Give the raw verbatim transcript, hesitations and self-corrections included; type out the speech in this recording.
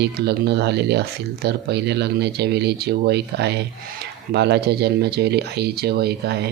लग्न झालेले असतील तर पहिल्या लग्नाच्या वेळीचे वय काय आहे? बाळाच्या जन्माच्या वेळी आईचे वय काय आहे?